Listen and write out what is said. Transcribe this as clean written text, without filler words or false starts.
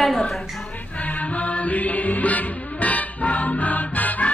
Nota.